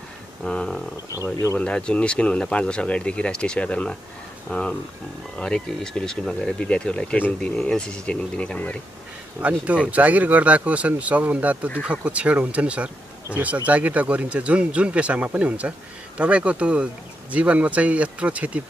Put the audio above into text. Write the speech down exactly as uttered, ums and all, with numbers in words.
अब योभन्दा जुन निस्किनुभन्दा पाँच वर्ष अगाडिदेखि राष्ट्रिय सेवा दलमा हरेक स्कुल स्कुलमा गएर विद्यार्थीहरूलाई ट्रेनिङ दिने, एनसिसी ट्रेनिङ दिने काम गरेँ। अनि त्यो जागिर गर्दाको सन् सबभन्दा त्यो दुःखको क्षण हुन्छ नि सर, त्यो जागिर त गरिन्छ जुन जुन पेसामा पनि हुन्छ, तपाईँको त्यो जीवनमा चाहिँ यत्रो क्षति।